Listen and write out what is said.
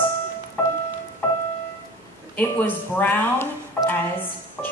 It was brown as